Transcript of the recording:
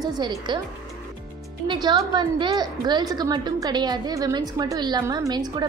இருக்குது. இந்த ஜாப் வந்து கேர்ள்ஸுக்கு மட்டும் கிடையாது, விமென்ஸ்க்கு மட்டும் இல்லாமல் மென்ஸ் கூட.